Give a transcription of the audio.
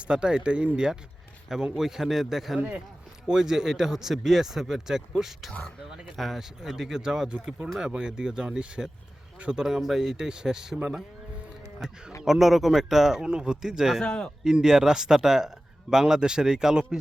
রাস্তাটা এটা ইন্ডিয়ার, এবং ওইখানে দেখেন ওই যে এটা হচ্ছে বিএসএফ এর চেকপোস্ট। এদিকে যাওয়া ঝুঁকিপূর্ণ এবং এদিকে যাওয়া নিষেধ। সুতরাং আমরা এইটাই শেষ সীমানা। অন্যরকম একটা অনুভূতি যে ইন্ডিয়ার রাস্তাটা বাংলাদেশের এই কালো।